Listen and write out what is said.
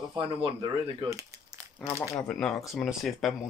The final one, they're really good. I'm not gonna have it now because I'm gonna see if Ben wants.